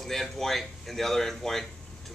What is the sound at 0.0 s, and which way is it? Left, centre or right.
A man's voice, centre.